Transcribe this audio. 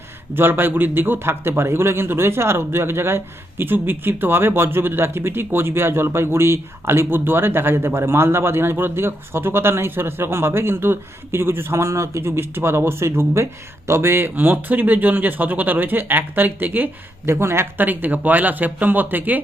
জলপাইগুড়ির দিকেও থাকতে পারে। এগুলো কিন্তু রয়েছে। আর দু এক জায়গায় কিছু বিক্ষিপ্তভাবে বজ্রবিদ্যুৎ অ্যাক্টিভিটি কোচবিহার, জলপাইগুড়ি, আলিপুরদুয়ারে দেখা যেতে পারে। মালদা বা দিনাজপুরের দিকে সতর্কতা নেই সেরকমভাবে, কিন্তু কিছু কিছু সামান্য কিছু বৃষ্টিপাত অবশ্যই ঢুকবে। তবে মৎস্যজীবীদের জন্য যে সতর্কতা রয়েছে 1 তারিখ থেকে, দেখুন 1 তারিখ থেকে 1 সেপ্টেম্বর থেকে।